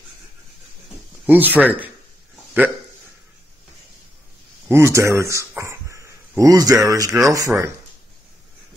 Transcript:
Who's Frank? Who's Derek's girlfriend?